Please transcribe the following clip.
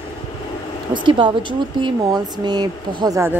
उसके बावजूद भी मॉल्स में बहुत ज़्यादा।